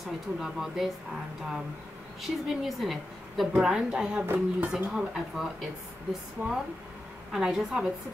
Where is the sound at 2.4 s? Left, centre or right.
Centre.